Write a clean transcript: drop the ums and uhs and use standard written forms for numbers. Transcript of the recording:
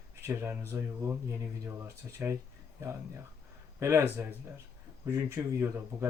Fikirlərinizə uyğun yeni videolar çəkək, yayınlayaq. Belə əzizlər, bugünkü videoda bu qədər.